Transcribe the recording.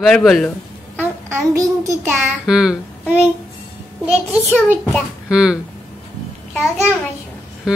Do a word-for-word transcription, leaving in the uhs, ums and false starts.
আবার বলো। আমি বিঙ্কিতা। হুম। আমি দেখি ছবিটা। হুম।